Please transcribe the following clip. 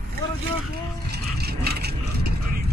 What a good boy.